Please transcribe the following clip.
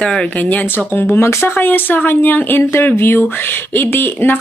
Ganyan. So, kung bumagsak kayo sa kanyang interview, edi.